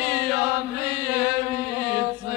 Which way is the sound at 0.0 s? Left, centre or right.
Centre.